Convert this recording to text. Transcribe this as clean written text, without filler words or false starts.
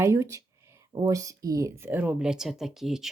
Ось і робляться такі.